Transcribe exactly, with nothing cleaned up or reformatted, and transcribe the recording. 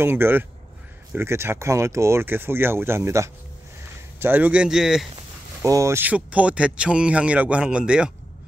종별 이렇게 작황을 또 이렇게 소개하고자 합니다. 자, 요게 이제 어, 슈퍼 대청향이라고 하는 건데요.